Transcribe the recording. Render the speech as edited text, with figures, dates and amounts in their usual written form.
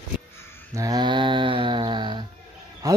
Nah.